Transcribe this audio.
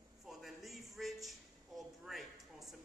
For the leverage or break or some.